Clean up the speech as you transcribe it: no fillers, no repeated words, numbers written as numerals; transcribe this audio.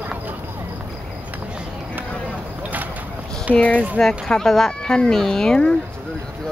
Here's the Kabbalat Panim.